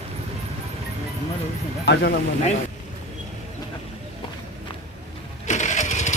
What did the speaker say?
9.